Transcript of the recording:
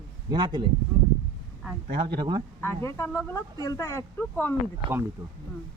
বিনা তেলে। তাই ভাবছো ঠাকুমা? আগেকার লোকগুলো তেলটা একটু কম দিত। কম দিত।